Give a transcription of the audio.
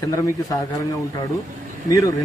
చంద్ర మీకు సహకారంగా ఉంటాడు. మీరు.